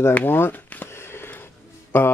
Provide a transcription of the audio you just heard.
That I want.